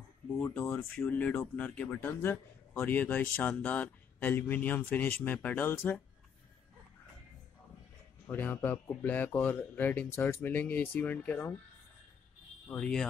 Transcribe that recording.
Boot और fuel lid opener के buttons है। और ये गाइस शानदार एल्यूमिनियम फिनिश में पेडल्स है। और यहाँ पे आपको ब्लैक और रेड इंसर्ट्स मिलेंगे एसी वेंट के अराउंड। और ये।